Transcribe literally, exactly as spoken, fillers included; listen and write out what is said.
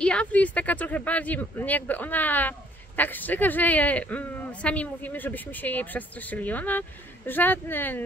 I Afri jest taka trochę bardziej, jakby ona tak szczeka, że je, mm, sami mówimy, żebyśmy się jej przestraszyli. Ona żadne.